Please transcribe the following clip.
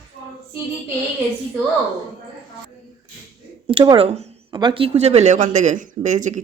CD পেয়ে গেছি তো। উঠে পড়ো। আবার কি খুঁজে পেলে ওখান থেকে? বেশ।